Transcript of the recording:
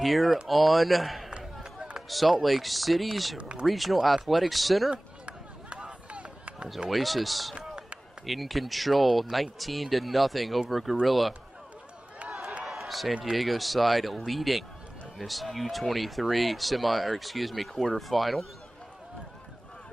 Here on Salt Lake City's Regional Athletic Center, as Oasis in control, 19-0 over Gorilla. San Diego side leading in this U23 quarterfinal.